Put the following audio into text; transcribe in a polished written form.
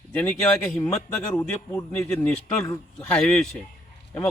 જેની કહેવાય કે હિંમતનગર ઉદયપુરની જે નેશનલ હાઈવે છે એમાં.